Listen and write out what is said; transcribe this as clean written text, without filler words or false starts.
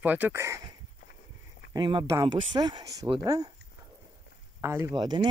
Potok, ima bambusa svuda, ali vode nema.